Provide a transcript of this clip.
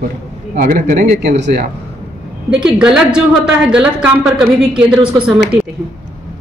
आग्रह करेंगे केंद्र से आप? देखिए, गलत जो होता है, गलत काम पर कभी भी केंद्र उसको सहमति देते हैं।